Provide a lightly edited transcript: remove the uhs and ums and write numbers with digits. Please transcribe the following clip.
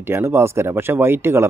ആണ് ഭാസ്കര. പക്ഷേ white colour.